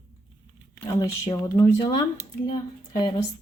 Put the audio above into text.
Але ще одну взяла для хай росте.